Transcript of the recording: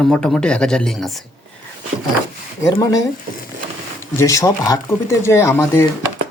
মোটামুটি 1000 লিঙ্ক আছে। এর মানে যে সব হার্ড কপিতে যে আমাদের